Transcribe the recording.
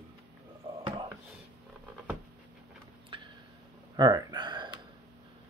All right.